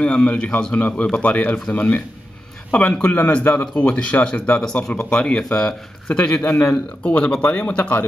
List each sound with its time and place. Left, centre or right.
0.0 s speech: centre